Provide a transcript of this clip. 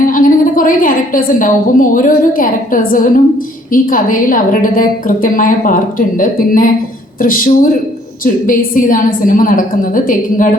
അങ്ങനെ അങ്ങനെ കുറേ ക്യാരക്ടേഴ്സ് ഉണ്ടാവും. അപ്പം ഓരോരോ ക്യാരക്ടേഴ്സിനും ഈ കഥയിൽ അവരുടേതായ കൃത്യമായ പാർട്ടുണ്ട്. പിന്നെ തൃശ്ശൂർ ബേസ് ചെയ്താണ് സിനിമ നടക്കുന്നത്. തേക്കിൻകാട്.